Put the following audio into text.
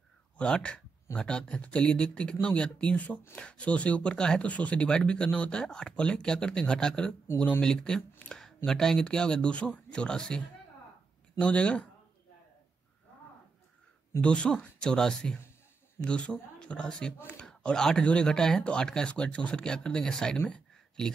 और 8 घटाते हैं। तो चलिए देखते हैं कितना हो गया, 300। 100 से ऊपर का है तो 100 से डिवाइड भी करना होता है। 8 पहले क्या करते हैं, घटा कर गुणों में लिखते हैं। घटाएंगे तो क्या हो गया, 284। कितना हो जाएगा, 284, 284। और 8 जोड़े घटाए हैं तो 8 का स्क्वायर 64 क्या कर देंगे, साइड में लिख।